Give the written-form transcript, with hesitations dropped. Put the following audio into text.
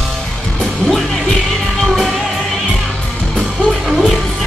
When the heat and the rain, when the wind.